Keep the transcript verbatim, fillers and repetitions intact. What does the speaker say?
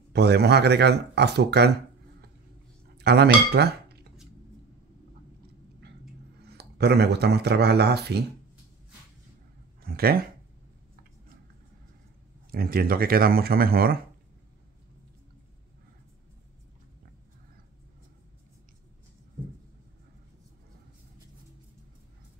Podemos agregar azúcar a la mezcla, pero me gusta más trabajarlas así. ¿Ok? Entiendo que queda mucho mejor.